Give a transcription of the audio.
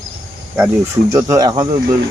আর সূর্য তো এখন তো।